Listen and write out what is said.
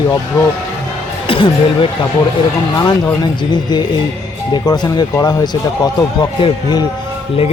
অভ্র, velvet কাপড়, এরকম নানান ধরনের জিনিস দিয়ে এই ডেকোরেশনকে করা হয়েছে। এটা কত ভক্তের ভিড় লেগে।